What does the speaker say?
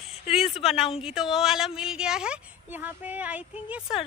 Reels बनाऊंगी, तो वो वाला मिल गया है। यहाँ पे I think ये।